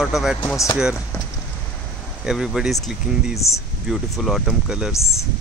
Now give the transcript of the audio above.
Sort of atmosphere. Everybody is clicking these beautiful autumn colors.